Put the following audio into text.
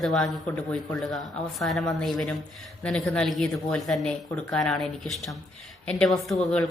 വാങ്ങിക്കൊണ്ടുപോയിക്കൊള്ളുക. അവസാനം വന്ന ഇവനും നിനക്ക് നൽകിയതുപോലെ തന്നെ കൊടുക്കാനാണ് എനിക്കിഷ്ടം. എന്റെ വസ്തുവകകൾ.